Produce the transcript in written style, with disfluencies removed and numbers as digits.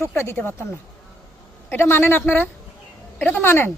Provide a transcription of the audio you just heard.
সুখটা দিতে পারতাম না। এটা মানেন আপনারা? এটা তো মানেন।